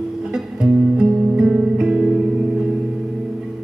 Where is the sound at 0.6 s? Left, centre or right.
Centre.